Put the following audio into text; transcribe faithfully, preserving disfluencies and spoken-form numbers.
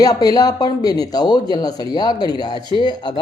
આ પહેલા પણ બે નેતાઓ જેલના સળિયા ગણી રહ્યા છે.